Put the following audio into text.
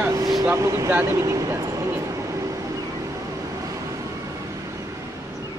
तो आप लोग को ज़्यादा भी दिख जाता है, ठीक है।